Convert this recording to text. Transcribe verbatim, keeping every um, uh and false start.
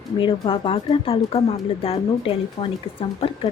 મેળવવા વાગરા તાલુકા મામલતદારનો ટેલિફોનિક સંપર્ક.